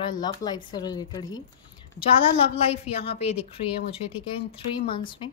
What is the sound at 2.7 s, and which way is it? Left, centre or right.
A woman's voice, left.